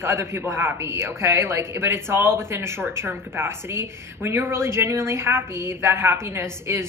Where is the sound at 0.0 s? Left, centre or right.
Right.